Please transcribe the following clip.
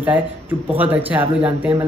है जो बहुत अच्छा है, आप लोग जानते हैं।